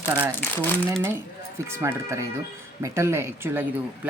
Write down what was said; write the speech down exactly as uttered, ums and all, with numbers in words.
ಥರ ಸ್ಟೋನ್ನೇ ಫಿಕ್ಸ್ ಮಾಡಿರ್ತಾರೆ. ಇದು ಮೆಟಲ್ಲೇ ಆ್ಯಕ್ಚುಲಾಗಿ ಇದು.